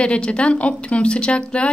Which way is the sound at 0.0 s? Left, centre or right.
Centre.